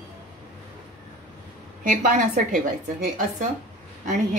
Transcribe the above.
हे पान असं ठेवायचं, हे असं आणि हे.